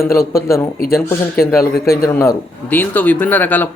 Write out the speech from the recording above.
ఉత్పత్తులను ఈ జన్పోషణ్ కేంద్రాలు విక్రయించనున్నారు. దీంతో విభిన్న రకాల.